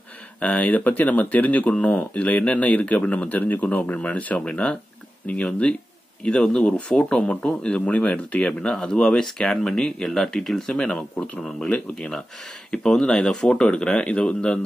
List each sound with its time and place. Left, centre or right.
0.4 s speech: left